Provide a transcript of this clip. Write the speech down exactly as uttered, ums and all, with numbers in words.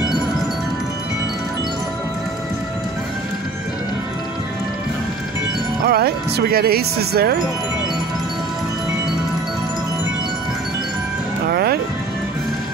All right, so we got aces there. All right.